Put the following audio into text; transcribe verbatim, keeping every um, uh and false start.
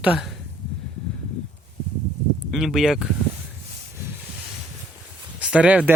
Та ніби як старе.